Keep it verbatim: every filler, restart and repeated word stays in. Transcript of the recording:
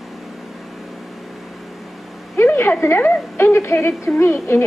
Jimmy has never indicated to me in